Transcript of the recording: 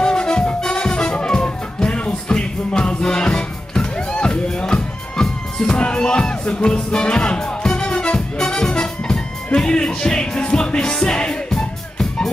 Animals came from miles around. Yeah. So tired of walking so close to the ground. They needed a change, that's what they say.